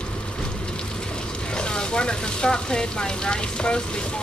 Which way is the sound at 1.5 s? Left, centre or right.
Left.